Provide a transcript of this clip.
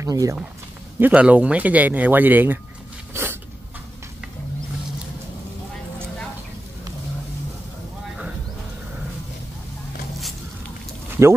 Gì đâu. Nhất là luồn mấy cái dây này qua dây điện nè. Vũ.